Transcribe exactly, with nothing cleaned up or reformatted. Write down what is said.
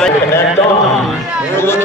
Connect on. We're looking.